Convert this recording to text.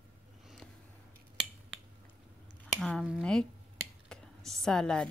I make salad.